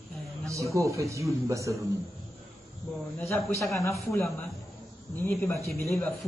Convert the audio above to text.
Sikoyo, au fait, yo olingi basala nini? Bon, naza posaka nafulama ndenge mpe bato ebele.